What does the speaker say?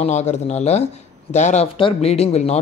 ஆகிறதுனால thereafter bleeding will not.